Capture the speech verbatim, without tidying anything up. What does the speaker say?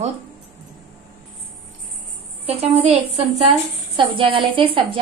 त्याच्यामध्ये एक चमचा सब्जा घालायचा. सब्जा.